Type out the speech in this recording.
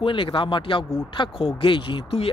ကွင်းလယ်ကစားသမားတယောက်ကိုထပ်ခေါ်ခဲ့ရင်သူ့ရဲ့